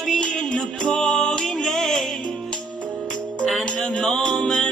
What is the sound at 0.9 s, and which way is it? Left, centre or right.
Music, centre.